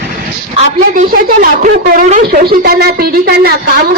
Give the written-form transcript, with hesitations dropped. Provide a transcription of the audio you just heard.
आपल्या देशाच्या लाखो करोडो शोषितांना, पीडितांना, कामगार.